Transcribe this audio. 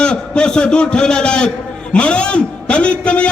कोसो दूर ठेवलेला आहेत. म्हणून कमीत कमी.